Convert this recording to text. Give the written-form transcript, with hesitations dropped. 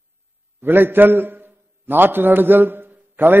விளைத்தல், நாற்று நடுதல், களை.